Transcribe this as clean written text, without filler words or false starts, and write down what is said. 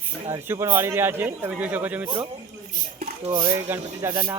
હર્ષુ પણ વાળી રહ્યા છે, તમે જોઈ શકો છો મિત્રો. તો હવે ગણપતિ દાદાના.